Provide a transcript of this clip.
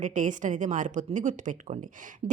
Taste అనేది మారిపోతుంది, గుర్తుపెట్టుకోండి.